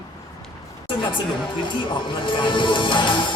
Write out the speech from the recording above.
สนับสนุนพื้นที่ออกกำลังกายโดย